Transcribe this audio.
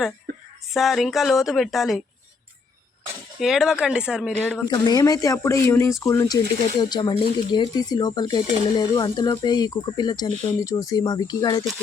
Sir ఇంకా లోతు పెట్టాలి. ఏడవకండి సార్, మీరు ఏడవ. ఇంకా మేమైతే అప్పుడే ఈవినింగ్ స్కూల్ నుంచి ఇంటికైతే వచ్చామండి. ఇంకా గేట్ తీసి లోపలికైతే వెళ్ళలేదు. అంతలోపే ఈ కుక్క పిల్ల చనిపోయింది చూసి మా విక్కీ గాడైతే.